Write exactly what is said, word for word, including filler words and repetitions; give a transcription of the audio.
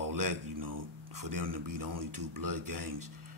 All that, you know, for them to be the only two blood gangs.